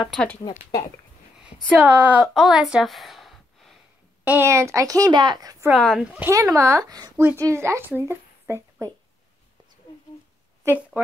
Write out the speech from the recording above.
Stop touching the bed. So, all that stuff. And I came back from Panama, which is actually the fifth or